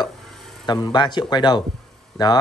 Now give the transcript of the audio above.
Tầm 3 triệu quay đầu. Đó.